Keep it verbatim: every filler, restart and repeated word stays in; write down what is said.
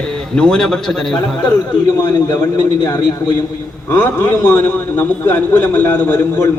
ന്യൂനപക്ഷ ജനവിഭാഗം. കളക്ടർ ഒരു തീരുമാനം ഗവൺമെന്റിനെ അറിയിക്കുകയും ആ തീരുമാനം നമുക്ക് അനുകൂലമല്ലാതെ വരുമ്പോൾ.